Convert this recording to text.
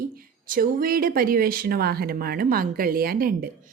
ചൊവ്വയുടെ പര്യവേഷണ വാഹനമാണ് മംഗൾയാൻ 2.